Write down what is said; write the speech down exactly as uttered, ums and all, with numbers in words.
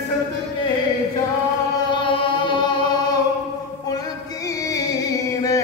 सदके जाऊं उनकी।